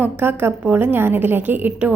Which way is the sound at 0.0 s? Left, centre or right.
Right.